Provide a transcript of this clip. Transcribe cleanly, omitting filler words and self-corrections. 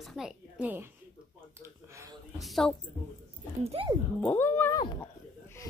Nee. So, this.